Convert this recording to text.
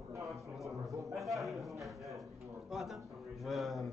No, I'm 21. I thought he was almost dead. Oh, attends. Je vais.